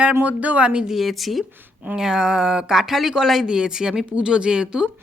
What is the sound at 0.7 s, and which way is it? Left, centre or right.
Speech, centre.